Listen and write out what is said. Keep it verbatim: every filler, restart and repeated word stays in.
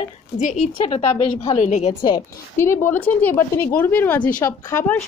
যে ইচ্ছাটা তা বেশ ভালোই লেগেছে। তিনি বলেছেন যে এবার তিনি গরিবের মাঝে সব খাবার।